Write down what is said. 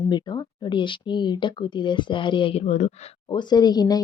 ಅಂದ್ಬಿಟ್ಟು. ನೋಡಿ ಎಷ್ಟು ನೀಟಾಗಿ ಕೂತಿದೆ ಸ್ಯಾರಿ ಆಗಿರ್ಬೋದು. ಹೋದ ಸರಿಗಿನ್ನ.